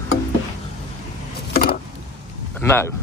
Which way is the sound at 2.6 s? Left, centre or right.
Centre.